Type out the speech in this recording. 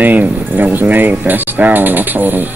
That was made that style, and I told him.